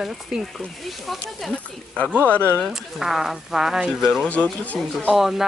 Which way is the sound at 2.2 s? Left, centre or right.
Centre.